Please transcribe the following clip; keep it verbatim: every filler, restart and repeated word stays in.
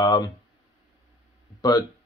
Um, but.